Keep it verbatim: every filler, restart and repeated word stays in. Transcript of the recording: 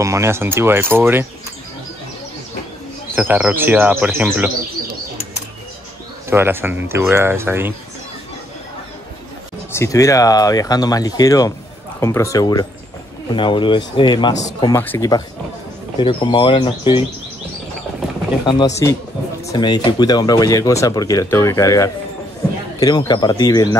Con monedas antiguas de cobre. Esta está reoxidada, por ejemplo. Todas las antigüedades ahí. Si estuviera viajando más ligero, compro seguro. Una boludez. Eh, más, con más equipaje. Pero como ahora no estoy viajando así, se me dificulta comprar cualquier cosa porque lo tengo que cargar. Creemos que a partir de Vietnam.